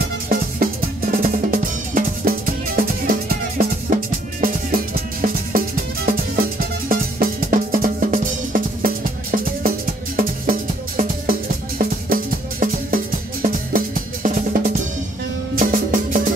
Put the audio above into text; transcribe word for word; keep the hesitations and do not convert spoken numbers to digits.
(no speech)